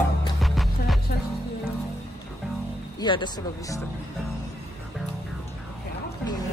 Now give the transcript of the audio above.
Io adesso l'ho visto.